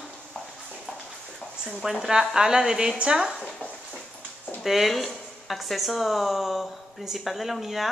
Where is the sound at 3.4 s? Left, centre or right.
Centre.